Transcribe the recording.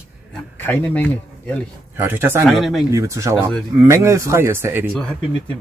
Wir haben keine Mängel, ehrlich. Hört euch das an, liebe Zuschauer. Also mängelfrei ist der Eddy. So happy mit dem.